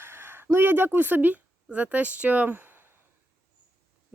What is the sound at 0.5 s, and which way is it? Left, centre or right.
Speech, right.